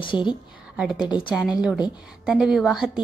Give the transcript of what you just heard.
അടുത്തിടെ ചാനലിലൂടെ തന്റെ വിവാഹ.